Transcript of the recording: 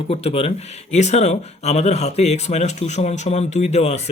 করতে পারেন। এছাড়াও আমাদের হাতে x minus 2 সমান সমান 2 দেওয়া আছে।